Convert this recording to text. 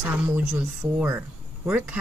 Sa Module 4. Work.